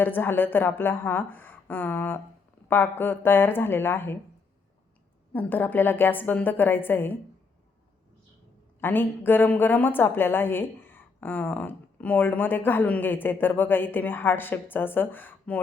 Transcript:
झालं तर आपला हा पाक तयार झालेला आहे. नंतर आपल्याला गॅस बंद करायचा आहे आणि गरम गरमच आपल्याला हे मोल्डमध्ये घालून घ्यायचं आहे. तर बघा, इथे मी हार्ट शेपचं असं मोल्ड.